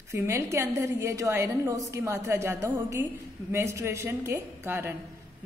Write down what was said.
Female के अंदर ये जो आयरन लॉस की मात्रा ज़्यादा होगी मेंस्ट्रुएशन के कारण।